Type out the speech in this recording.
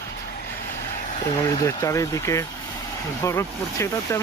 এবং এই যে চারিদিকে বরফ পড়ছে, এটা।